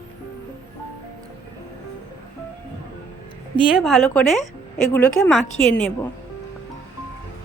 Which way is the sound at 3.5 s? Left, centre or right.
Centre.